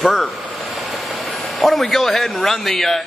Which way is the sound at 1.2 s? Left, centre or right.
Centre.